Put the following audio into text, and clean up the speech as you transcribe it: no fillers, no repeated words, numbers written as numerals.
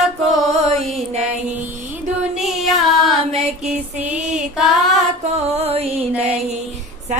कोई नहीं, दुनिया में किसी का कोई नहीं।